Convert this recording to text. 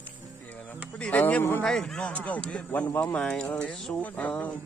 พอดีได้เมียเป็นคนไทย One of my soup.